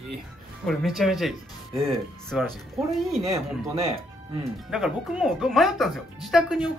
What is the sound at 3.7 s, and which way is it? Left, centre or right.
Speech, right.